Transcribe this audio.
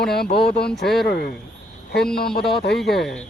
모든 죄를 흰 눈보다 더이게.